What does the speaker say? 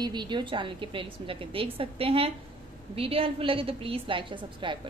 Video channel के playlist में जाके देख सकते हैं। वीडियो हेल्पफुल लगे तो please like share subscribe करें।